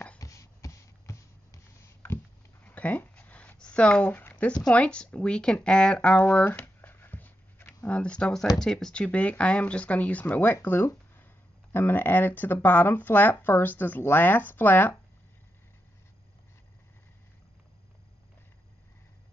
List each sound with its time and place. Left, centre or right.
0.2 s a sound: left
2.6 s a sound: left
3.5 s speech: centre
6.1 s speech: left
6.6 s dog: left
7.8 s speech: centre